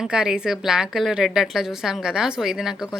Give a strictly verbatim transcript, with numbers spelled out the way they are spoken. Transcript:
Kalamkaris black, red అట్లా చూసాం కదా. సో ఇది నాకు.